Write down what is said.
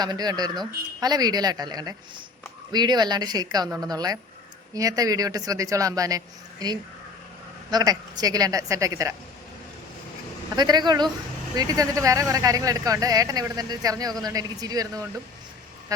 Comment കണ്ടുവരുന്നു പല വീഡിയോയിലായിട്ടല്ലേ കണ്ടേ, വീഡിയോ വല്ലാണ്ട് ഷെയ്ക്ക് ആവുന്നുണ്ടെന്നുള്ളേ. ഇങ്ങനത്തെ വീഡിയോ ഇട്ട് ശ്രദ്ധിച്ചോളാം അമ്പാനെ. ഇനി നോക്കട്ടെ, ഷേക്കില്ലാണ്ട് സെറ്റാക്കി തരാം. അപ്പോൾ ഇത്രയൊക്കെ ഉള്ളൂ. വീട്ടിൽ ചെന്നിട്ട് വേറെ കുറേ കാര്യങ്ങൾ എടുക്കാറുണ്ട്. ഏട്ടൻ ഇവിടെ നിന്ന് ചെറിഞ്ഞു നോക്കുന്നുണ്ട്, എനിക്ക് ചിരി വരുന്നതുകൊണ്ടും.